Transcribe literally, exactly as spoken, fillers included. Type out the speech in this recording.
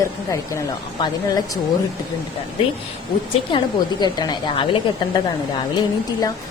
പേർക്കും കഴിക്കണമല്ലോ. അപ്പം അതിനുള്ള ചോറ് ഇട്ടിട്ടുണ്ട്. ഇത് ഉച്ചയ്ക്കാണ് പൊതി കെട്ടണേ, രാവിലെ കെട്ടേണ്ടതാണ്. രാവിലെ എണീറ്റില്ല.